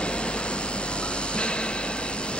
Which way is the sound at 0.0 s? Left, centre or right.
Left.